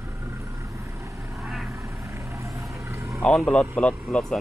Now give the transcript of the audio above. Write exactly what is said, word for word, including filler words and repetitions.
អូនប្លត់ប្លត់ប្លត់សិន។